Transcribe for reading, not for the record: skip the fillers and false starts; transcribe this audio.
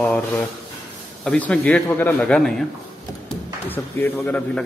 और अभी इसमें गेट वगैरह लगा नहीं है, ये सब गेट वगैरह भी लगा।